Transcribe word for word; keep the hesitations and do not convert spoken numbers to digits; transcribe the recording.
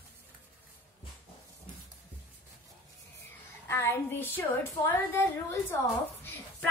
And we should follow the rules of.